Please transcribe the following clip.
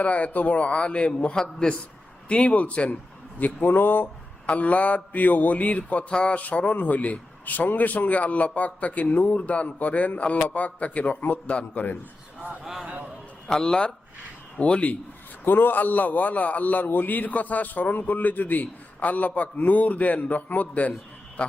এত বড় আলেম মুহাদ্দিস, তিনি বলছেন যে কোনো আল্লাহর প্রিয় ওলির কথা স্মরণ হইলে সঙ্গে সঙ্গে আল্লাহ পাক তাকে নূর দান করেন, আল্লাহ পাক তাকে রহমত দান করেন। আল্লাহর ওলি, কোনো আল্লাহওয়ালা আল্লাহর ওলির কথা স্মরণ করলে যদি আল্লাহ পাক নূর দেন, রহমত দেন,